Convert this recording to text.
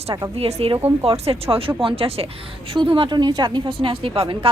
টাকা। ভিউয়ার্স, এরকম কটসেট 650-এ শুধুমাত্র নিউ চাঁদনি ফ্যাশনে আসলেই পাবেন।